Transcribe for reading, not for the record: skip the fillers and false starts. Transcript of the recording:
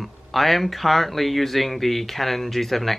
I am currently using the Canon G7X.